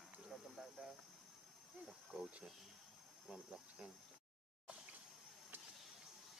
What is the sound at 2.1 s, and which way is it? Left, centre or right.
Speech, right.